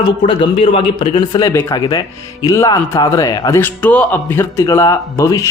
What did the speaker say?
ಕೂಡ ಗಂಭೀರವಾಗಿ ಪರಿಗಣಿಸಲೇಬೇಕಾಗಿದೆ. ಇಲ್ಲ ಅಂತಾದರೆ ಅದೆಷ್ಟೋ ಅಭ್ಯರ್ಥಿಗಳ ಭವಿಷ್ಯ.